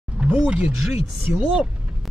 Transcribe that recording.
Будет жить село.